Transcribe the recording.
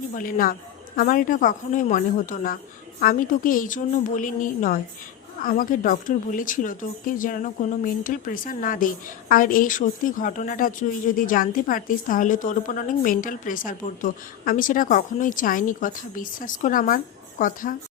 বলে, না, আমার এটা কখনোই মনে হতো না। আমি তোকে এই জন্য বলিনি নয়, আমাকে ডক্টর বলেছিল তোকে যেন কোনো মেন্টাল প্রেশার না দেই, আর এই সত্যি ঘটনাটা তুই যদি জানতে পারতিস তাহলে তোর উপর অনেক মেন্টাল প্রেশার পড়তো। আমি সেটা কখনোই চাইনি, কথা বিশ্বাস কর আমার কথা।